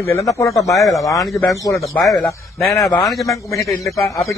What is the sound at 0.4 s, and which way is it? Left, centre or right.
Speech, left.